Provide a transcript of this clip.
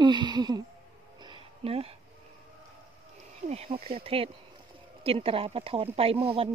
นะ นี่มะเขือเทศ จินตรามาถอนไปเมื่อวัน